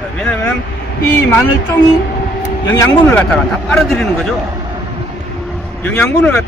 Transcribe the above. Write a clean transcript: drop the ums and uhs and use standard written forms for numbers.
왜냐하면 이 마늘종이 영양분을 갖다가 다 빨아들이는 거죠. 영양분을 갖다가.